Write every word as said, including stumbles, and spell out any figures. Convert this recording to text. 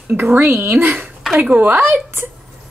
Green. Like what?